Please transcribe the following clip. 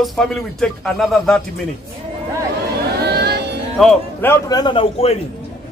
Family will take another 30 minutes. Oh, leo tunaenda na ukweli.